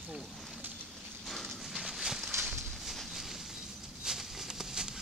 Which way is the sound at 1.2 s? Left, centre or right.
Centre.